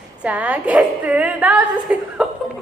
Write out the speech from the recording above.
자, 게스트 나와주세요.